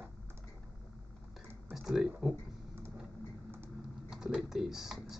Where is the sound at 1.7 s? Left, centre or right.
Centre.